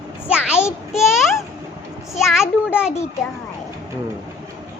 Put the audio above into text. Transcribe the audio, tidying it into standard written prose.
চাইতে চা গুঁড়া দিতে হয়। হুম।